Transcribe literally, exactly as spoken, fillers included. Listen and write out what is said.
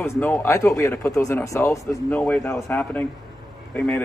Was no, I thought we had to put those in ourselves. There's no way that was happening. They made it.